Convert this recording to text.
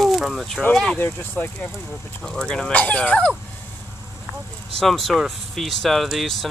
From the truck. They're just like everywhere between. We're gonna make some sort of feast out of these tonight.